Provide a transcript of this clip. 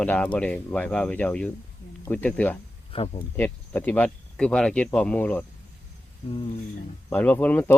ดาบ่ได้ไหว้พระไหว้เจ้าอยู่กุฏิจักเทื่อ ครับผม เฮ็ดปฏิบัติคือภารกิจพร้อมหมู่โลด บัดว่าฝนมันต